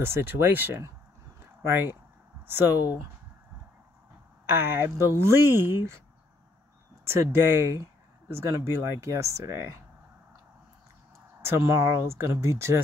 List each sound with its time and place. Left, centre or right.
0.0 s speech: right
4.5 s speech: right
7.1 s speech: right
11.4 s speech: right